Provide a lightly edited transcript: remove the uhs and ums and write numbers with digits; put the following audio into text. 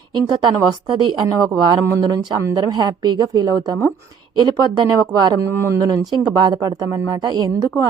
ఇంకా తను వస్తుంది అన్న ఒక వారం ముందు నుంచి అందరం హ్యాపీగా ఫీల్ అవుతాము. వెళ్ళిపోద్దనే ఒక వారం ముందు నుంచి ఇంకా బాధపడతామన్నమాట. ఎందుకు?